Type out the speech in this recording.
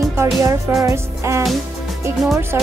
Career first and ignore.